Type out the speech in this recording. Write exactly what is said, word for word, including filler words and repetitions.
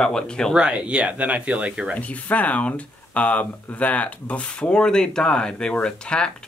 About what killed them. Right, yeah, then I feel like you're right. And he found um, that before they died, they were attacked.